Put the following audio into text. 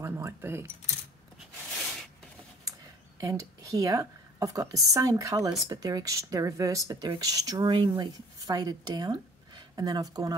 Might be. And here I've got the same colours, but they're reversed, but they're extremely faded down. And then I've gone